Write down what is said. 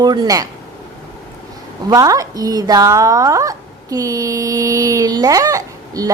வ இதா கீல.